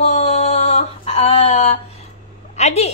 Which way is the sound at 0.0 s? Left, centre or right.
Left.